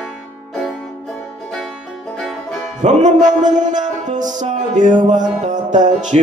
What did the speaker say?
From the moment I first saw you, I thought that you